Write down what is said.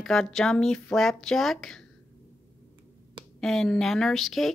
Got Yummy Flapjack and Nanner's cake.